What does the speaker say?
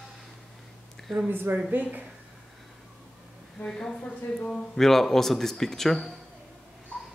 The room is very big, very comfortable. We love also this picture.